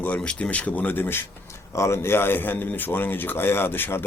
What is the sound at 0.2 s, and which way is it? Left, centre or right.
Speech, centre.